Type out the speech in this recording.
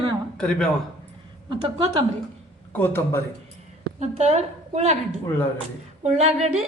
ಕರಿಬೇವ. ಮತ್ತು ಕೊತ್ತಂಬರಿ. ಕೊತ್ತಂಬರಿ. ಮತ್ತು ಉಳ್ಳಾಗಡ್ಡಿ. ಉಳ್ಳಾಗಡ್ಡಿ. ಉಳ್ಳಾಗಡ್ಡಿ.